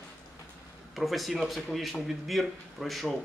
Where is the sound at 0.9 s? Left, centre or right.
Centre.